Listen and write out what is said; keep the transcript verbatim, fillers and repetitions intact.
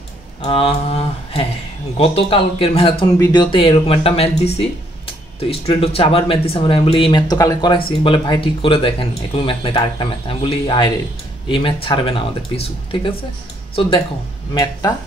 হ্যাঁ, গতকালকের ম্যারাথন ভিডিওতে এরকম একটা ম্যাথ দিছি, তো স্টুডেন্ট হচ্ছে আবার ম্যাথ দিছে। আমি বলি এই ম্যাথ তো কালকে করাইছি, বলে ভাই ঠিক করে দেখেন এটুকু ম্যাথ না, এটা আরেকটা ম্যাথ। আমি বলি আয় রে, এই ম্যাথ ছাড়বে না আমাদের পিছু, ঠিক আছে? তো দেখো ম্যাথটা।